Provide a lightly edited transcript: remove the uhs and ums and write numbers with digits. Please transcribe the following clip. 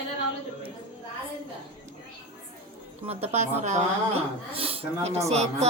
ముద్దపాకం రావాలండి. ఇట్లా చేత్తో.